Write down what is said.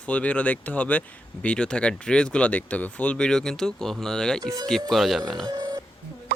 Full video দেখতে হবে, video থাকা ড্রেসগুলো দেখতে হবে। ফুল ভিডিও কিন্তু কোনো জায়গায় স্কিপ করা যাবে না।